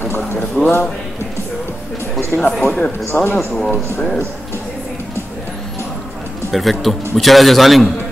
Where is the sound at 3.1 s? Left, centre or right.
Left.